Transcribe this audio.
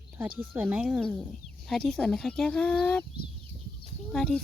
พระอาทิตย์สวยไหมเอ่ยพระอาทิตย์สวยไหมคะแก้วครับ พระอาทิตย์